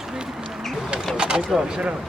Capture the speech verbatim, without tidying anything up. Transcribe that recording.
Bekle abi.